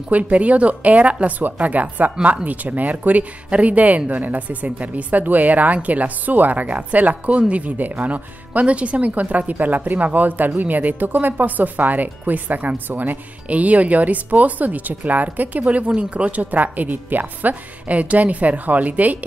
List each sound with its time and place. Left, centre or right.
0.1 s speech: right